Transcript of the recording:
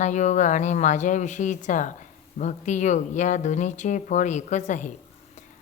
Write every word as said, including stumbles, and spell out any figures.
आणि माझ्याविषयीचा भक्तियोग या दोन्हीचे फळ एकच आहे.